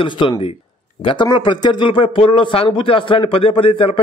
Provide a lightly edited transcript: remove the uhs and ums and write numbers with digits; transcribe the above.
తెలుస్తోంది. గతంలో ప్రత్యర్థులపై పోరులో సానుభూతి అస్త్రాన్ని పదే పదే తెరపై.